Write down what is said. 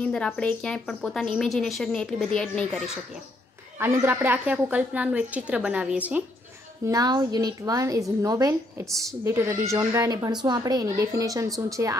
અંદર આપણે ક્યાંય પણ પોતાની ઇમેજિનેશનને એટલી બધી એડ નહીં કરી શકીએ. આની અંદર આપણે આખે આખું કલ્પનાનું એક ચિત્ર બનાવીએ છીએ. Now unit 1 is novel, its literary genre. એને ભણશું આપણે, એની ડેફિનેશન શું છે.